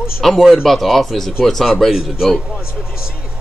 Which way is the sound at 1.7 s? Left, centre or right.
Centre.